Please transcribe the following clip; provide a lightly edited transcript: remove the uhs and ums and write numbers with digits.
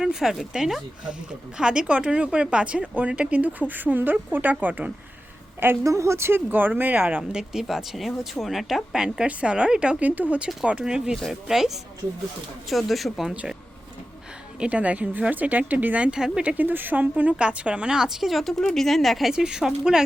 Fabric, তাই না? জি, khadi cotton. Khadi কটনের উপরে পাচ্ছেন। ওনাটা কিন্তু খুব সুন্দর কোটা কটন, একদম হচ্ছে গরমের আরাম, দেখতেই পাচ্ছেন। এ হচ্ছে ওনাটা, প্যান কার্ড সালোয়ার, এটাও কিন্তু হচ্ছে কটনের ভিতরে। প্রাইস 1450। 1450। এটা দেখেন ভিউয়ার্স, এটা একটা ডিজাইন থাকবে, এটা কিন্তু সম্পূর্ণ কাজ করা। মানে আজকে যতগুলো ডিজাইন দেখাইছি সবগুলো।